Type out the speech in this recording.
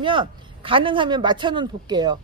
가능하면 맞춰는 볼게요.